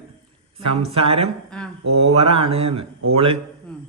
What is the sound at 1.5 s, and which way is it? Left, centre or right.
Speech, centre.